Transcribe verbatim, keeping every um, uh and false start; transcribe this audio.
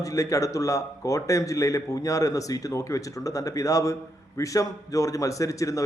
ജില്ലയ്ക്ക് അടുത്തുള്ള കോട്ടയം ജില്ലയിലെ പൂഞ്ഞാറ് എന്ന സീറ്റ് നോക്കി വെച്ചിട്ടുണ്ട്. തന്റെ പിതാവ് വിഷം ജോർജ് മത്സരിച്ചിരുന്ന.